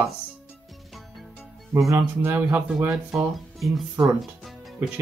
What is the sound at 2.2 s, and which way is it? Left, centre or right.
Speech, right.